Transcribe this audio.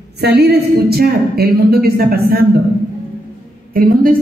Salir a escuchar el mundo que está pasando. El mundo.